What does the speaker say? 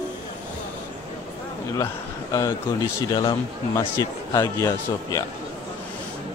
Inilah kondisi dalam Masjid Hagia Sophia.